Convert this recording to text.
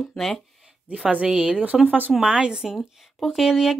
né? De fazer ele. Eu só não faço mais, assim, porque ele é